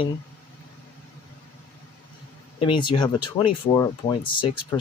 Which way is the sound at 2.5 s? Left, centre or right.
Centre.